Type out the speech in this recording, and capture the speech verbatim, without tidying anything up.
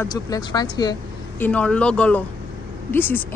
Duplex right here in Ologolo. This is.